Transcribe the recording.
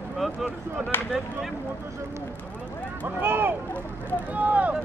On a le même.